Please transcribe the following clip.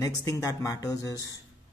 Next thing that matters is